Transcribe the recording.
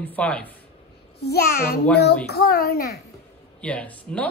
5. Yeah, For one no week. Corona. Yes, not.